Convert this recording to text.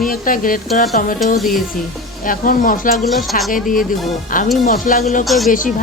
আমি একটা গ্রেট করা টমেটোও দিয়েছি। এখন মশলাগুলো শাকে দিয়ে দিব। আমি মশলাগুলোকে বেশি